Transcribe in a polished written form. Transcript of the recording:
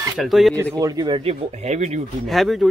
तो ये 30 वोल्ट की बैटरी हैवी duty में, हैवी।